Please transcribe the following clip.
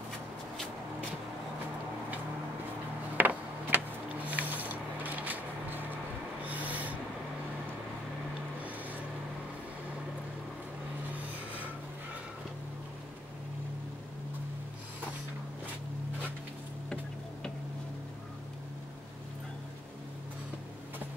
(no speech)